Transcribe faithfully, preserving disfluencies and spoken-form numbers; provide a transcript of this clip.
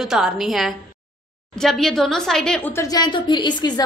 उतारनी है। जब ये दोनों साइडें उतर जाएं तो फिर इसकी।